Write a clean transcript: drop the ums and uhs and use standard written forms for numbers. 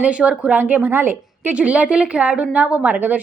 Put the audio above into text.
ज्ञानेश्वर खुरांगे म्हणाले की जिल्ह्यातील खेळाडूंना व मार्गदर्शक.